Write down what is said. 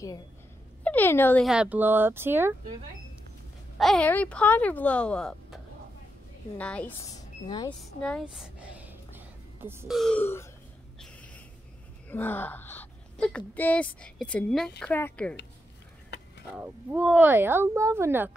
Here. I didn't know they had blow-ups here. Do they? A Harry Potter blow-up. Nice, nice, nice. This is... Look at this. It's a nutcracker. Oh boy, I love a nutcracker.